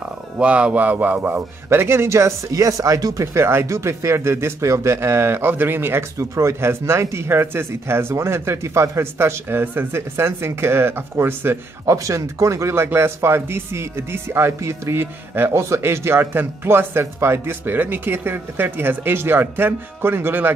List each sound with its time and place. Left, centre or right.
0.4 s speech: centre
1.7 s speech: right
2.0 s speech: right
3.3 s speech: right
3.6 s speech: right
4.9 s speech: right
6.1 s speech: right
11.9 s speech: right